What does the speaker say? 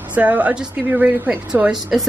So I'll just give you a really quick tour. It's